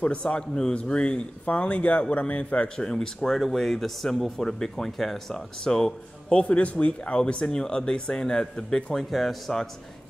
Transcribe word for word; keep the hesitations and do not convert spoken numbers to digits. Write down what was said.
For the sock news, we finally got what our manufacturer and we squared away the symbol for the Bitcoin Cash socks. So hopefully this week I will be sending you an update saying that the Bitcoin Cash socks